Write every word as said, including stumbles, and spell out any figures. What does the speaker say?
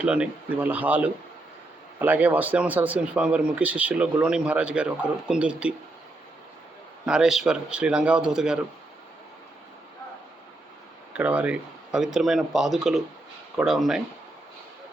లోని ఇది వాళ్ళ హాలు. అలాగే వాసుదేవ సరస్వతి స్వామి వారి ముఖ్య శిష్యుల్లో గులోని మహారాజ్ గారు ఒకరు, కుందుర్తి నారేశ్వర్ శ్రీ రంగావధూత గారు. ఇక్కడ వారి పవిత్రమైన పాదుకలు కూడా ఉన్నాయి.